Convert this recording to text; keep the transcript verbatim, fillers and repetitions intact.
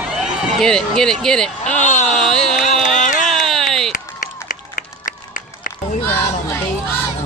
Get it, get it, get it. Oh, yeah, all right. We were out on the beach.